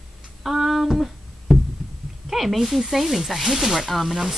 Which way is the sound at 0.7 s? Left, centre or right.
Centre.